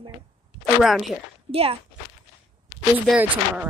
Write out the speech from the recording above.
Around here. Yeah. It was buried somewhere around.